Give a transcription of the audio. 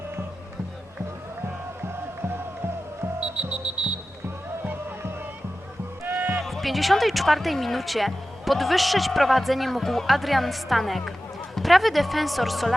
W 54. minucie podwyższyć prowadzenie mógł Adrian Stanek. Prawy defensor.